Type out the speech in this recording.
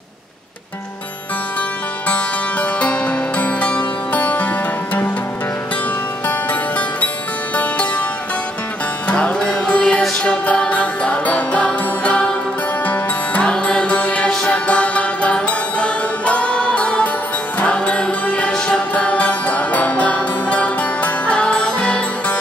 Hallelujah, shabala bala bam bam. Hallelujah, shabala bala bam bam. Hallelujah, shabala bala bam bam. Amen.